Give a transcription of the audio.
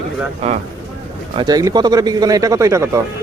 হ্যাঁ, আচ্ছা, এগুলি কত করে বিক্রি করেন? এটা কত, এটা কত?